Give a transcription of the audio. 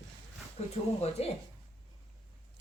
그 좋은 거지?